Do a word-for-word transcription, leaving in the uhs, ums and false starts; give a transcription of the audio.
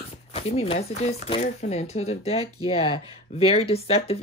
Give me messages, Spirit, from the intuitive deck. Yeah, very deceptive.